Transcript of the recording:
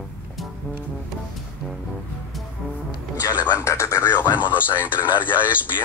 Ya levántate, perreo, vámonos a entrenar, ya es bien.